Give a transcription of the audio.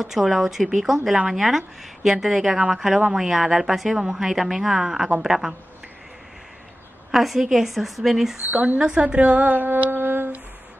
8 o las 8 y pico de la mañana. Y antes de que haga más calor vamos a ir a dar paseo y vamos a ir también a comprar pan. Así que eso, venís con nosotros.